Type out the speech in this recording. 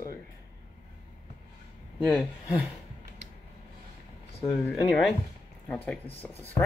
So, yeah. So anyway, I'll take this off the screen.